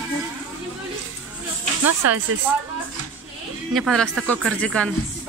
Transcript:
No sizes. Мне понравился такой кардиган.